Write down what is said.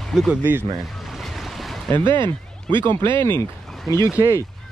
Look at this, man. And then we complaining in UK.